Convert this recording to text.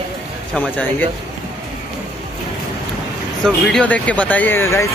क्षमा चाहेंगे। So video देख के बताइएगा गाइस।